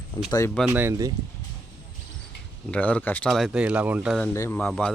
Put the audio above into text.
అంత ఇబ్బంది అయింది. డ్రైవర్ కష్టాలు అయితే ఇలాగ ఉంటుందండి. మా బాధ.